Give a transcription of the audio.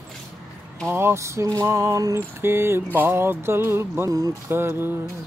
आसमान के बादल बनकर।